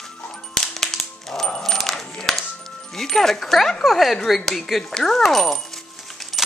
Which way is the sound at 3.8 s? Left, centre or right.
Centre.